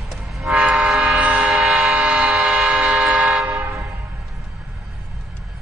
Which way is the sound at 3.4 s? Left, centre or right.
Right.